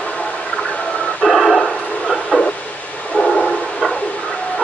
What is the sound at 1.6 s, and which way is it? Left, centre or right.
Bow-wow, left.